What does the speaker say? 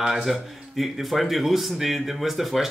Also vor allem die Russen, die musst du dir vorstellen,